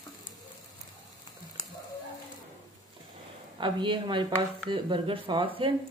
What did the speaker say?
अब ये हमारे पास बर्गर सॉस है।